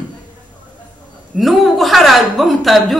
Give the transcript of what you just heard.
Nubwo hari abo mutabyumva.